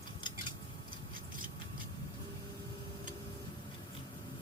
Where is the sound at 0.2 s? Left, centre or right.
Centre.